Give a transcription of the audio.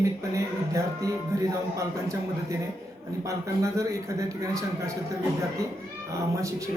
नियमितपणे विद्यार्थी घरी जाऊन पालकांच्या मदतीने आणि पालकांना जर एखाद्या ठिकाणी शंका असेल तर विद्यार्थी आम्हा शिक्षक.